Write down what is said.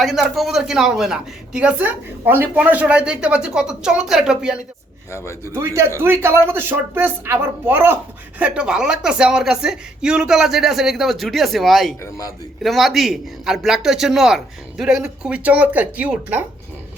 কিন্তু আর কবুতর কিনা হবে না, ঠিক আছে? অনলি 1500 টাকায় দেখতে পাচ্ছি কত চমৎকার একটা পিয়া নিতে। হ্যাঁ ভাই, দুইটা দুই কালার মধ্যে শর্ট পেস, আবার বড় একটা ভালো লাগতেছে আমার কাছে। ইয়েলো কালার যেটা আছে এটা কিন্তু আবার জুটি আছে ভাই। এটা মাদি। এটা মাদি, আর ব্ল্যাকটা হচ্ছে নর। দুইটা কিন্তু খুবই চমৎকার কিউট না?